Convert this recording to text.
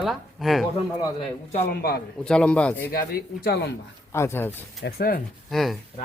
হ্যাঁ। গঠন ভালো আছে ভাই, উঁচা লম্বা আছে। উঁচা লম্বা আছে। এই গাভি উঁচা লম্বা। আচ্ছা আচ্ছা। দেখছেন? হ্যাঁ।